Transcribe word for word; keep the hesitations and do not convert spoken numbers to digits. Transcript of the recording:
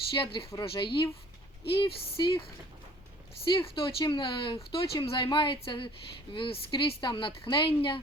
Щедрих врожаїв і всіх, всіх, хто чим, хто чим займається, скрізь там натхнення.